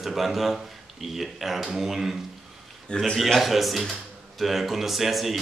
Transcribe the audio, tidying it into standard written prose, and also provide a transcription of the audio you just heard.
Banda y era como una viaje así, de conocerse.